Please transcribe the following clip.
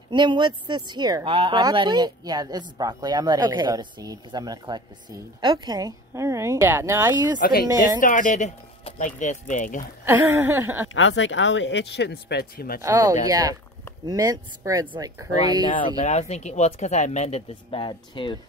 And then what's this here? I'm letting it, yeah, this is broccoli. I'm letting it go to seed because I'm going to collect the seed. Okay, all right. Yeah, now I use the mint. This started like this big. I was like, oh, it shouldn't spread too much in the desert. Mint spreads like crazy. Oh, I know, but I was thinking, well, it's because I amended this bed too.